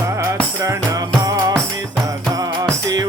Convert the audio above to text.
తత్ప్రణమామి సదా.